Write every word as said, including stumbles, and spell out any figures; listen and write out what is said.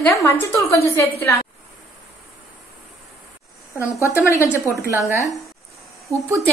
மஞ்சத்தூள் கொஞ்சம் சேர்த்துக்கலாம். நம்ம கொத்தமல்லி கொஞ்சம் போட்டுக்கலாங்க. உப்பு.